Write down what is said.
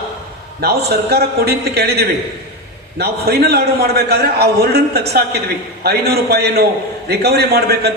ನಾವು ಸರ್ಕಾರ ಕೊಡಿ ಅಂತ ಕೇಳಿದೀವಿ. ನಾವು ಫೈನಲ್ ಆರ್ಡರ್ ಮಾಡಬೇಕಾದ್ರೆ ಆ ವರ್ಡನ್ನು ತೆಗ್ಸಾಕಿದ್ವಿ. 500 ರೂಪಾಯಿಯನ್ನು ರಿಕವರಿ ಮಾಡ್ಬೇಕಂತ.